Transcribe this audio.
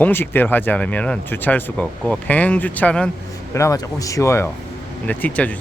공식대로 하지 않으면은 주차할 수가 없고, 평행 주차는 그나마 조금 쉬워요. 근데 T자.